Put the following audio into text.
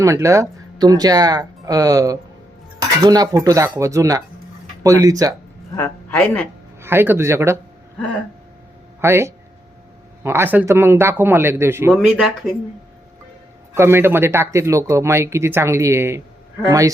म्हटलं तुमच्या जुना फोटो दाखवा, जुना पहिलीचा. हा, आहे ना. आहे का तुझ्याकडं? हा. आहे, असेल तर मग दाखव मला एक दिवशी. मम्मी दाखवेन. कमेंटमध्ये टाकतात लोक, माई किती चांगली आहे. माई.